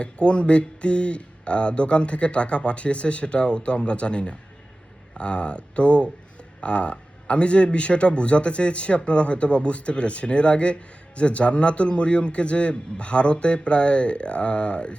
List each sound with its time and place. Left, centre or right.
0.0 s speech: left